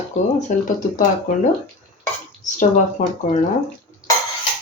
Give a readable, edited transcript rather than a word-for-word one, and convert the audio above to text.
ಸ್ವಲ್ಪ ತುಪ್ಪ ಹಾಕ್ಕೊಂಡು ಸ್ಟವ್ ಆಫ್ ಮಾಡ್ಕೊಳ್ಳೋಣ.